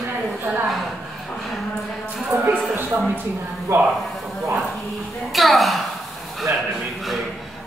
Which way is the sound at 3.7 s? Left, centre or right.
Right.